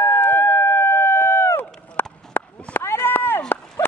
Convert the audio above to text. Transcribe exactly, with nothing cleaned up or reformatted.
Item!